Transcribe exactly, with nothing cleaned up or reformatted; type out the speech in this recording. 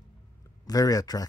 Very attractive.